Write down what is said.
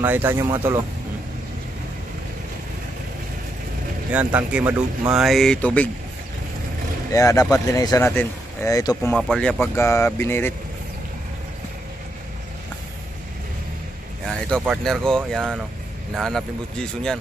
Nakita nyo mga tol, oh. Yan, tangke may tubig. Kaya dapat linisan natin. Kaya ito pumapalya pag binirit. Yan, ito partner ko. Yan, oh. Hinahanap ni Boss Jason yan.